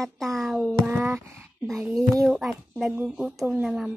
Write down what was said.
Tawa, baliw at nagugutom naman.